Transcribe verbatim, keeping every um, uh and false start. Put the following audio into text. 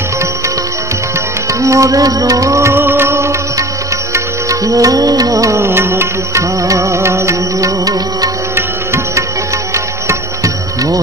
मोरे दो नैना मत खाइयो।